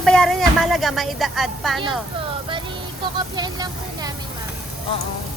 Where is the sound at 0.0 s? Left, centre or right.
Centre.